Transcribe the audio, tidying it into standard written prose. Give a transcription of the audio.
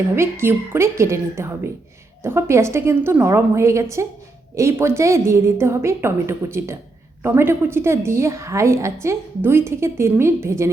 এভাবে কিউব করে কেটে নিতে হবে। দেখো পেঁয়াজটা কিন্তু নরম হয়ে গেছে। এই পর্যায়ে দিয়ে দিতে হবে টমেটো কুচিটা। টমেটো কুচিটা দিয়ে হাই আঁচে 2 থেকে 3 মিনিট ভেজে।